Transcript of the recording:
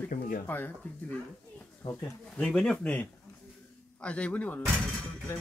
হয়, ঠিক দিলে। ওকে, যাইবেন আপনি? আর যাইবনি মানুষ।